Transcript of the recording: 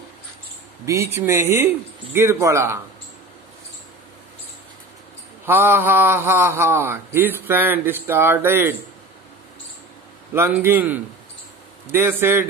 बीच में ही गिर पड़ा। Ha ha ha ha, his friend started laughing. They said.